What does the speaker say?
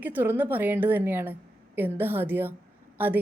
എനിക്ക് തുറന്നു പറയേണ്ടത് തന്നെയാണ്. എന്താ ഹാദിയ? അതെ.